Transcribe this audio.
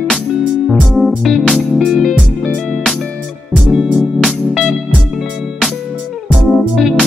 (no speech)